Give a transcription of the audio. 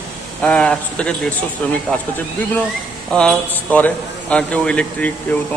100 থেকে 150 শ্রমিক কাজ করছে বিভিন্ন স্তরে, কেউ ইলেকট্রিক, কেউ।